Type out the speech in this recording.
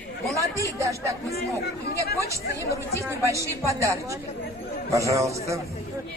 Молодые даже так не смогут. И мне хочется им вручить небольшие подарочки. Пожалуйста.